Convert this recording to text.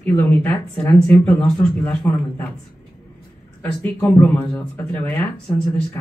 I la unitat seran sempre els nostres pilars fonamentals. Estic compromesa a treballar sense descans.